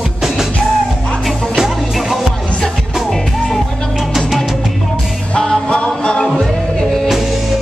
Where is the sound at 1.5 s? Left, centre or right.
Centre.